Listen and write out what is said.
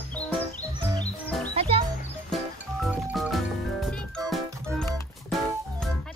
가자.